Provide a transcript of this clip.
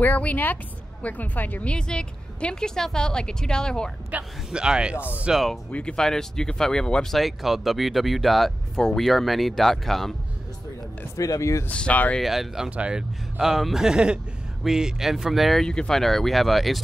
Where are we next? Where can we find your music? Pimp yourself out like a $2 whore. Go. All right, so you can find us. We have a website called www.forwearemany.com. There's 3 W's. It's 3 W's. Sorry, I'm tired. And from there you can find we have an